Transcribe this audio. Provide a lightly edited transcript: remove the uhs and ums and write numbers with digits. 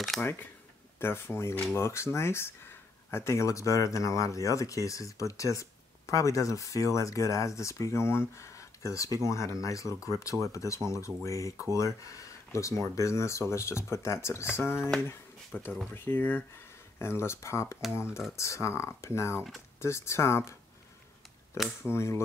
Looks like. Definitely looks nice. I think it looks better than a lot of the other cases, but just probably doesn't feel as good as the Spigen one, because the Spigen one had a nice little grip to it, but this one looks way cooler. Looks more business. So let's just put that to the side, put that over here, and let's pop on the top. Now, this top definitely looks